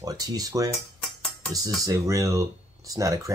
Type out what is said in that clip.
Or T-square. This is a real, it's not a